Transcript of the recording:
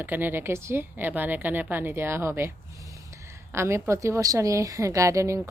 এখানে রেখেছি, এবার এখানে পানি দেওয়া হবে। আমি প্রতি বছরই গার্ডেনিং।